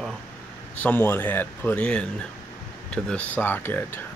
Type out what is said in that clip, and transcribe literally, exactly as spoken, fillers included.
Someone had put in to this socket.